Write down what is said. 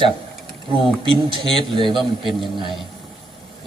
จัก blueprint test เลยว่ามันเป็นยังไง